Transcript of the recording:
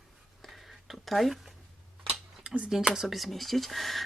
Tutaj zdjęcia sobie zmieścić.